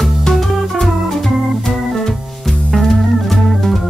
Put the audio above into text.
(no speech)